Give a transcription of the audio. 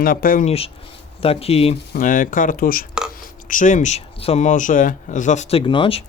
Napełnisz taki kartusz czymś, co może zastygnąć.